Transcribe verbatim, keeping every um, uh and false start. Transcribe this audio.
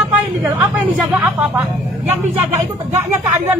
Apa yang dijaga? Apa yang dijaga apa, Pak? Yang dijaga itu tegaknya keadilan.